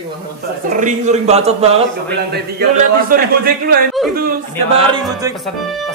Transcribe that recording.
Sering bacot banget. Lantai 3 Lu lihat di story Gojek lu anjing itu setiap hari Gojek. Pesan.